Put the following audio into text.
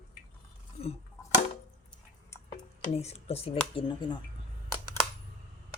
นี่ก็สิไปกินเนาะพี่น้อง